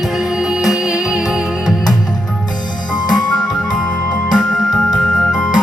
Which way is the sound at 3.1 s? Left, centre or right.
Left.